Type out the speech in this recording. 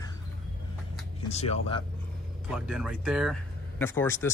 You can see all that plugged in right there. And of course, this